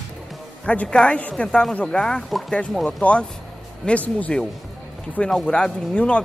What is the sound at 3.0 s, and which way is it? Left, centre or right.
Speech, left.